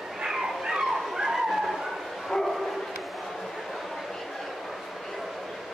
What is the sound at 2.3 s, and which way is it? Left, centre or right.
Bow-wow, left.